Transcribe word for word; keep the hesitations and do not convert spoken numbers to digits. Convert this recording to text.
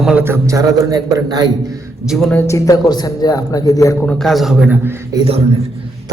ঝামেলাতে হোক, যারা ধরেন একবারে নাই, জীবনে চিন্তা করছেন যে আপনাকে দিয়ে আর কোনো কাজ হবে না, এই ধরনের।